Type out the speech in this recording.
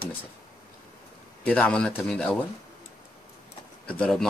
المسافة. كده عملنا التمرين الأول، اتدربنا.